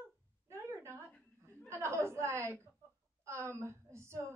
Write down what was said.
No, you're not. And I was like, so.